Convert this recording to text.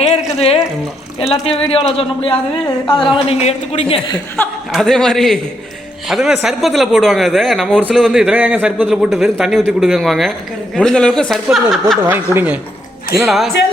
இருக்குது, எல்லாத்தையும் வீடியோவில் சொல்ல முடியாது, அதனால நீங்கள் எடுத்து குடிங்க. அதே மாதிரி சர்பத்தில் போடுவாங்க. அதை நம்ம ஒரு சிலர் வந்து இதெல்லாம் ஏங்க சர்பத்தில் போட்டு வெறும் தண்ணி ஊற்றி கொடுங்கவாங்க. முடிஞ்ச அளவுக்கு சர்பத்தில் அதை போட்டு வாங்கி குடிங்க. என்னடா?